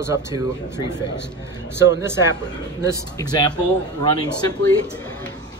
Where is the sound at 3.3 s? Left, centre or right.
Centre.